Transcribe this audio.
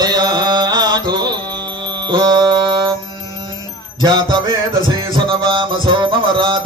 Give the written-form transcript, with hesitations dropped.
ఓం జాతవేదసే సునవామ సోమవరాతి.